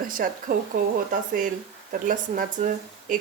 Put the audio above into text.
घशात खवखव होत असेल तर लसणाचं एक.